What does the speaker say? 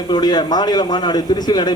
மாநில மாநாடு திருச்சியில்.